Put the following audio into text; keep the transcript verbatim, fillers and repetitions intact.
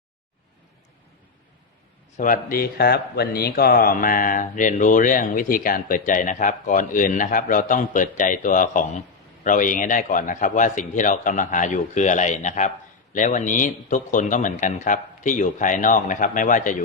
สวัสดีครับ วันนี้ก็มาเรียนรู้เรื่องวิธีการเปิดใจนะครับ ก่อนอื่นนะครับ เราต้องเปิดใจตัวของเราเองให้ได้ก่อนนะครับ ว่าสิ่งที่เรากำลังหาอยู่คืออะไรนะครับ และวันนี้ทุกคนก็เหมือนกันครับ ที่อยู่ภายนอกนะครับ ไม่ว่าจะอยู่